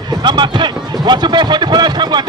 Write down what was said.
Number 10 wɔte bɔ for Deeper Life Camp.